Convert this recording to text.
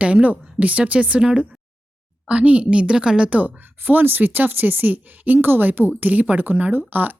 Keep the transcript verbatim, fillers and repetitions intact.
టైంలో డిస్టర్బ్ చేస్తున్నాడు అని నిద్ర కళ్ళతో phone switch off చేసి ఇంకోవైపు తిరిగి పడుకున్నాడు ఆ.